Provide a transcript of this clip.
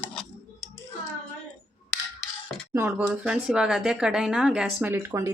ನೋಡ್ಬೋದು ಫ್ರೆಂಡ್ಸ್, ಇವಾಗ ಅದೇ ಕಡಾಯಿನ ಗ್ಯಾಸ್ ಮೇಲೆ ಇಟ್ಕೊಂಡಿದ್ದೀನಿ.